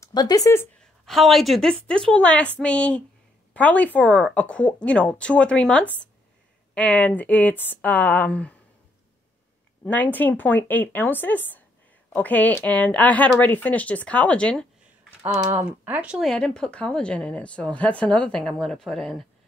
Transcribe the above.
But this is how I do this. This will last me probably for 2 or 3 months. And it's 19.8 ounces. Okay, and I had already finished this collagen. Actually, I didn't put collagen in it, so that's another thing I'm going to put in.